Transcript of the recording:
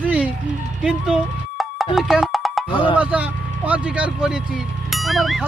কিন্তু তুই কেন ভালোবাসা অস্বীকার করেছিস? আমার।